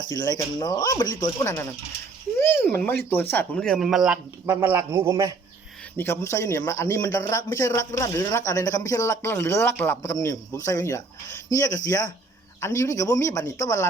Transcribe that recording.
สินอะไรกันเนาะมันรีตัวโอ้นั่นนั่น มันมารีตัวสัตว์ผมเรียกมันมาลักหนูผมไหม นี่ครับผมใส่อยู่เนี่ยมาอันนี้มันรักไม่ใช่รักรั่นหรือรักอะไรนะครับไม่ใช่รักรั่นหรือรักหลับนะครับนี่ผมใส่ไว้นี่ละเนี่ยก็เสีย อันนี้นี่ก็บ่มีบัดนี้แต่ว่า